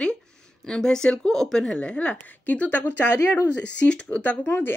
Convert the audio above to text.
ଭେସେଲକୁ open ହେଲେ, ହେଲା। କିନ୍ତୁ ତାକୁ ଚାରିଆଡ଼ୁ ସିଷ୍ଟ ତାକୁ କ'ଣ?